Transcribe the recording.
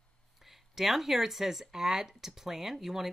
Down here it says add to plan. You want to